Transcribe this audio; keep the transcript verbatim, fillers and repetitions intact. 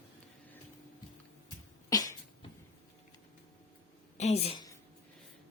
এই যে।